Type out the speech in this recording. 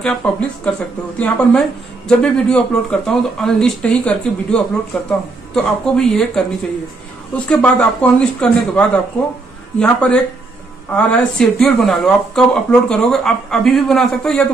आप पब्लिश कर सकते हो। तो यहाँ पर मैं जब भी वीडियो अपलोड करता हूँ तो अनलिस्ट ही करके वीडियो अपलोड करता हूँ, तो आपको भी ये करनी चाहिए। उसके बाद आपको अनलिस्ट करने के बाद आपको यहाँ पर एक आ रहा है शेड्यूल बना लो, आप कब अपलोड करोगे, आप अभी भी बना सकते हो या तो।